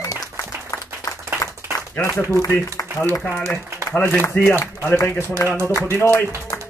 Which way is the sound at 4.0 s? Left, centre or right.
Left.